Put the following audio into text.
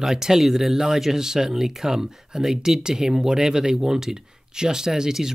But I tell you that Elijah has certainly come, and they did to him whatever they wanted, just as it is